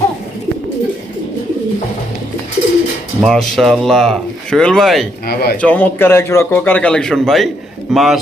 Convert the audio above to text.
মাশাআল্লাহ সোহেল ভাই, হ্যাঁ ভাই। চমৎকার এক জোড়া কোকার কালেকশন ভাই।